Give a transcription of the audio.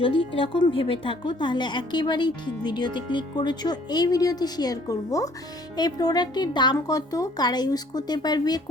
যদি এরকম ভেবে থাকো তাহলে একেবারেই ঠিক ভিডিওতে ক্লিক করেছো। এই ভিডিওতে শেয়ার করব এই প্রোডাক্টের দাম কত, কারা ইউজ করতে পারবে,